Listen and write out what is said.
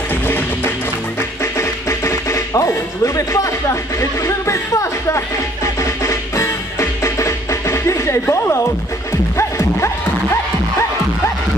Oh, it's a little bit faster. It's a little bit faster. DJ Bolo. Hey, hey, hey, hey, hey.